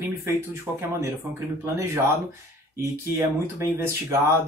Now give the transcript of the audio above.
Crime feito de qualquer maneira, foi um crime planejado e que é muito bem investigado.